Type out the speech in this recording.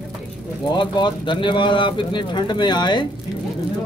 बहुत बहुत धन्यवाद, आप इतनी ठंड में आए।